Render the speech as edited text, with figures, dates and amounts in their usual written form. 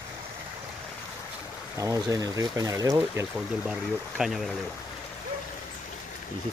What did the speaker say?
Estamos en el río Cañaveralejo y al fondo del barrio Cañaveralejo.